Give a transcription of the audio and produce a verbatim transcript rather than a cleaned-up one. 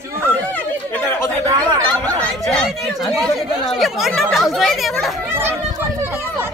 यो मण्डप ढल्छ है त्यहाँबाट।